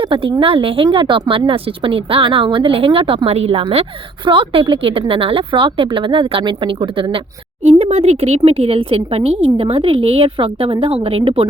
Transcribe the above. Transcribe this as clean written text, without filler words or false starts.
பார்த்தீங்கன்னா லெஹெங்கா டாப் மாதிரி நான் ஸ்டிச் பண்ணியிருப்பேன். ஆனால் அவங்க வந்து லெஹெங்கா டாப் மாதிரி இல்லாமல் ஃப்ராக் டைப்பில் கேட்டிருந்தனால ஃப்ராக் டைப்பில் வந்து அது கன்வெர்ட் பண்ணி கொடுத்துருந்தேன். இந்த மாதிரி crepe material send பண்ணி இந்த மாதிரி லேயர் ஃப்ராக் தான் வந்து அவங்க ரெண்டு பொண்ணு.